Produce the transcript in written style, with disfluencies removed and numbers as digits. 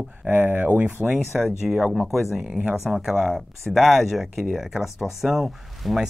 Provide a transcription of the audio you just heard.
ou influência de alguma coisa em relação àquela cidade, aquela situação, uma